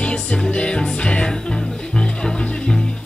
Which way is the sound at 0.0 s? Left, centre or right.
Left.